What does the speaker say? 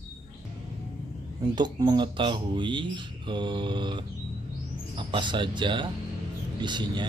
Untuk mengetahui apa saja isinya.